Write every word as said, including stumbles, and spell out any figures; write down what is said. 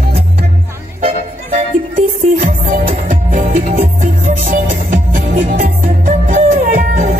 इतनी सी हंसी, इतनी सी खुशी, इतना सा टुकड़ा।